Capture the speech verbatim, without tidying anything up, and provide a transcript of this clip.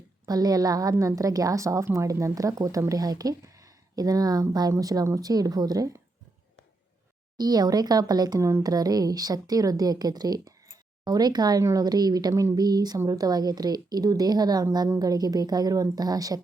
ಪಲ್ಯ ಎಲ್ಲ ಆದ ನಂತರ ಗ್ಯಾಸ್ ಆಫ್ ಮಾಡಿದ ನಂತರ ಕೊತ್ತಂಬರಿ ಹಾಕಿ ಇದನ್ನು ಬಾಯಿ ಮುಚ್ಚಳ ಮುಚ್ಚಿ ಇಡ್ಬೋದು ರೀ. ಈ ಅವರೆಕಾಳು ಪಲ್ಯ ತಿನ್ನೋಂತ್ರ ರೀ ಶಕ್ತಿ ವೃದ್ಧಿ ಆಕೈತ್ರಿ. ಅವರೆಕಾಳಿನೊಳಗೆ ರೀ ವಿಟಮಿನ್ ಬಿ ಸಮೃದ್ಧವಾಗೈತ್ರಿ. ಇದು ದೇಹದ ಅಂಗಾಂಗಗಳಿಗೆ ಬೇಕಾಗಿರುವಂತಹ ಶಕ್ತಿ.